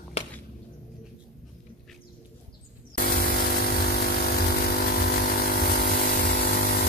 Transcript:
(no speech)